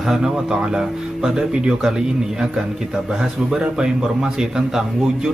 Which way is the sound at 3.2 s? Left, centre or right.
Centre.